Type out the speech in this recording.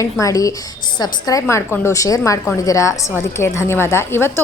ಮಾಡಿ, ಸಬ್ಸ್ಕ್ರೈಬ್ ಮಾಡಿಕೊಂಡು ಶೇರ್ ಮಾಡ್ಕೊಂಡಿದ್ದೀರಾ. ಸೊ ಅದಕ್ಕೆ ಧನ್ಯವಾದ. ಇವತ್ತು.